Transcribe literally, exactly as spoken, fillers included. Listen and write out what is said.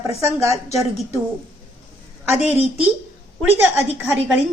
ಪ್ರಸಂಗ ಜರುಗಿತು. ಅದೇ ರೀತಿ ಉಳಿದ ಅಧಿಕಾರಿಗಳಿಂದ.